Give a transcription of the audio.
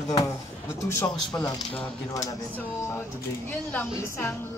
The two songs pa lang na ginawa namin So, today. Yun lang, we sang.